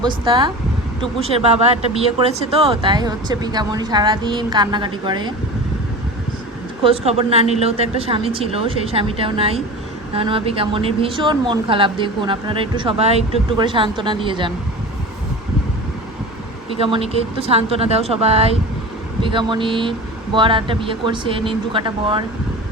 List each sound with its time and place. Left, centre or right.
0.0 s speech: centre
2.5 s speech: centre
6.8 s speech: centre
16.8 s speech: centre